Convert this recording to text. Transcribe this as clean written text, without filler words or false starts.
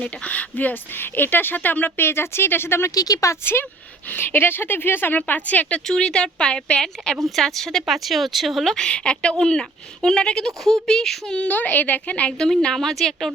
এটা ভিউয়ার্স, এটার সাথে আমরা পেয়ে যাচ্ছি, এটার সাথে আমরা কি কি পাচ্ছি? এটার সাথে ভিউয়ার্স আমরা পাচ্ছি একটা চুড়িদার প্যান্ট এবং তার সাথে পাচ্ছি হলো একটা ওড়না। ওড়নাটা কিন্তু খুবই সুন্দর, এই দেখেন একদমই নামাজি একটা।